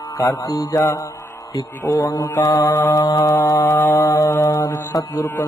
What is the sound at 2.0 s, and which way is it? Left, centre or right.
Mantra, left.